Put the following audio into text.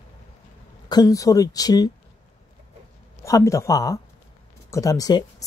큰 소리 칠 화입니다. 화. 그 다음에.